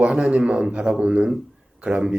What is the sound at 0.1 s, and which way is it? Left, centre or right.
A man's voice, centre.